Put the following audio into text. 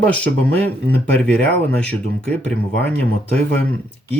Щоб ми не перевіряли наші думки, прямування, мотиви і